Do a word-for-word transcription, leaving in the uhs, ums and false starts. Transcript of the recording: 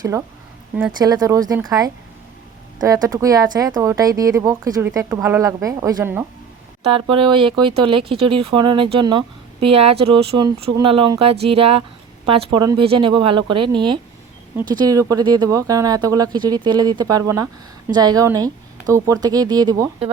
ছিল, ছেলে তো রোজ দিন খায়, তো এতটুকুই আছে, তো ওটাই দিয়ে দিব খিচুড়িতে, একটু ভালো লাগবে ওই জন্য। তারপরে ওই একই তোলে খিচুড়ির ফোড়নের জন্য পেঁয়াজ, রসুন, শুকনো লঙ্কা, জিরা, পাঁচ ফোড়ন ভেজে নেব ভালো করে, নিয়ে খিচুড়ির উপরে দিয়ে দেবো, কেননা এতগুলো খিচুড়ি তেলে দিতে পারবো না, জায়গাও নেই, তো উপর থেকেই দিয়ে দেবো।